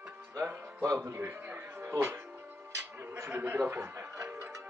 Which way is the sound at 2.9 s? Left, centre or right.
Right.